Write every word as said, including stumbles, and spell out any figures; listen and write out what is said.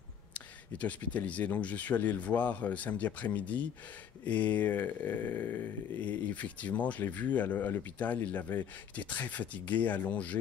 Il était hospitalisé. Donc je suis allé le voir euh, samedi après-midi et, euh, et effectivement, je l'ai vu à l'hôpital. Il avait été très fatigué, allongé.